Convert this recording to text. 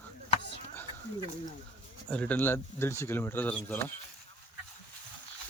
रिटर्नला 150 kilometre धरून चला.